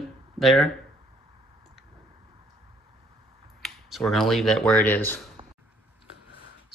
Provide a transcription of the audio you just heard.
There. So we're going to leave that where it is.